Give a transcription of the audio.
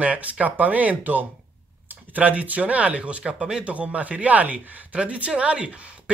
scappamento tradizionale, con scappamento con materiali tradizionali.